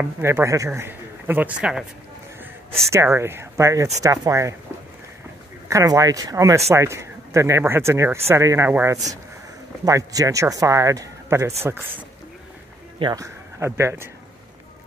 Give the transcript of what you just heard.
Neighborhood here. It looks kind of scary, but it's definitely kind of like, almost like the neighborhoods in New York City, you know, where it's like gentrified, but it looks, you know, a bit.